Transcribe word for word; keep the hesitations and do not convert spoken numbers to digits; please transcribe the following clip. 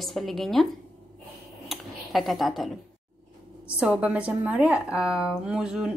ያስፈልገኛል። ተከታተሉ። So በመጀመሪያ ሙዙን።